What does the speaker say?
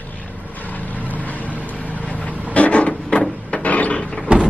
(no speech)